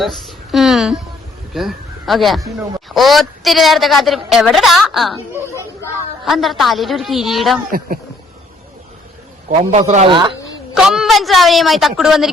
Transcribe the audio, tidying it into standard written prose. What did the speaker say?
Okay, ഒത്തിരി നേരത്തെ കാത്തിരി. എവിടെടാ? എന്താ തലയിലൊരു കിരീടം? കൊമ്പൻ സ്രാവിനെയുമായി തക്കുട് വന്നിരിക്കുന്നു.